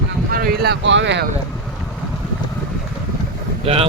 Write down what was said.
અમારો ઇલાકો આવે હવે.